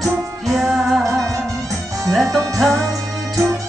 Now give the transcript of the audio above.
ทุกอย่าง และต้องทำทุก